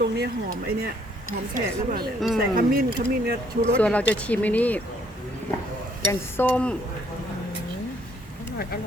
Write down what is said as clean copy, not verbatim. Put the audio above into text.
ตรงนี้หอมไอเนี้ยหอมแขกหรือเปล่าเนี่ยใส่ขมิ้นขมิ้นเนี่ยชูรส ส่วนเราจะชิมไอ้นี่ แกงส้ม อร่อยอร่อย.